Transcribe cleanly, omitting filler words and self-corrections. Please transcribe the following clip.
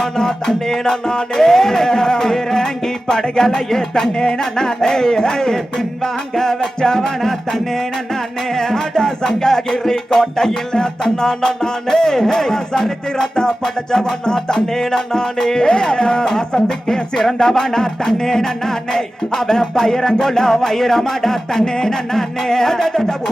தன்னே நானே. பீரங்கி படைகளையே தன்னே நானே, பின்வாங்க வச்சவனா தன்னே நானே. அட சங்ககிரி கோட்டையில தன்னான நானே, சரித்திரத்தை படைச்சவனா தன்னே நானே. பாசத்துக்கே சிறந்தவனா தன்னே நானே, அவன் பயிரங்கொல வைரமடா தன்னே நானே.